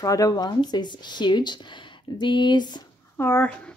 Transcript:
Prada ones is huge. These are